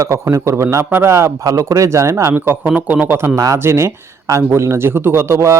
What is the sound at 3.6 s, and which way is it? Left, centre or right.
A man's voice, right.